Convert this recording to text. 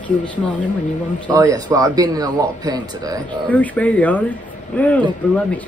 You this morning when you wanted. Oh yes, well I've been in a lot of pain today. Excuse me, yawning. Oh, blimey, it's